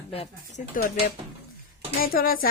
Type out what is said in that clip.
แบบสิตรวจแบบ ในโทรศัพท์